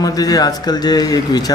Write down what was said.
मध्ये जे आजकाल जे एक विचार.